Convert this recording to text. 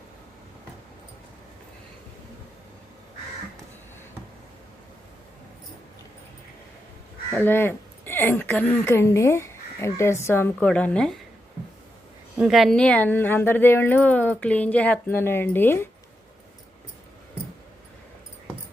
అలా వెంకన్నకండి, వెంకటేశ్వర స్వామి కూడా. ఇంకా అన్నీ అందరి దేవుళ్ళు క్లీన్ చేసేస్తున్నానండి.